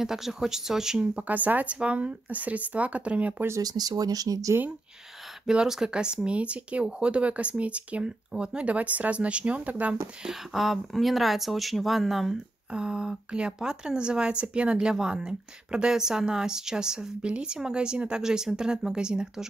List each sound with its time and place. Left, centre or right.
0.0 s speech: centre
1.1 s speech: right
5.5 s speech: centre; by 9.9 s right
10.2 s speech: centre
12.7 s speech: centre